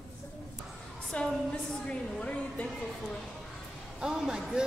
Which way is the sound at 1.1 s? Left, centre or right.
Centre.